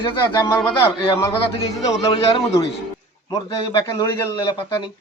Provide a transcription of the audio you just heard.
যা মালবাজার, এই মালবাজার থেকে এসেছে ওদলাবাড়ি যাওয়ার মুই দৌড়িয়েছি, মোর ব্যাগখান ধরে গেল, এলা পাত্তা নেই।